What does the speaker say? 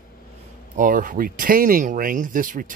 Our retaining ring, this